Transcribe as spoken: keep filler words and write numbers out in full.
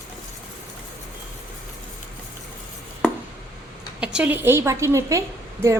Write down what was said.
Actually এই বাটি মেপে দেড়।